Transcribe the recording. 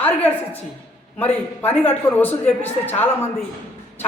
Targets ఇచ్చి మరి పని కట్టుకొని వసూలు చేపిస్తే చాలామంది.